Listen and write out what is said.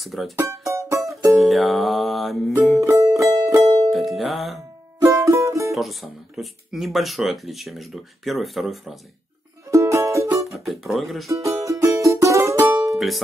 Сыграть ля, ми, опять ля. То же самое. То есть небольшое отличие между первой и второй фразой. Опять проигрыш.